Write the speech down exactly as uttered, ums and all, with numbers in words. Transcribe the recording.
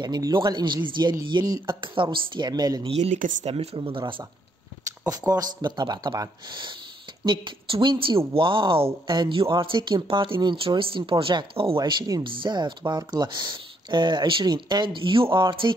يعني اللغة الإنجليزية اللي هي الأكثر استعمالا، هي اللي كتستعمل في المدرسة. Of course، بالطبع، طبعا. Nick، twenty، wow، and you are taking part in interesting project. Oh، عشرين بزاف، تبارك الله. آه عشرين and you are taking.